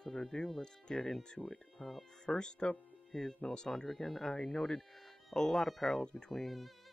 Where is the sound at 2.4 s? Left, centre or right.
Left.